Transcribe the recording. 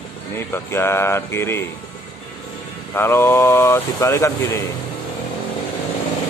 Ini bagian kiri. Kalau dibalikan gini.